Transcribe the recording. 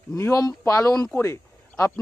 নিয়ম পালন করে আপনি।